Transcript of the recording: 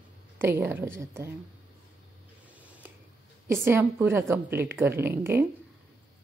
तैयार हो जाता है। इसे हम पूरा कंप्लीट कर लेंगे।